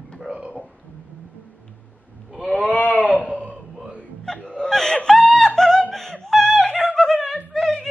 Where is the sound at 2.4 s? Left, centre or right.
Right.